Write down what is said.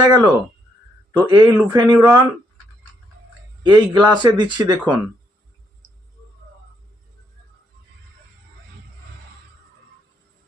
গেল? তো এই লুফেনিউরন এই গ্লাসে দিচ্ছি, দেখুন।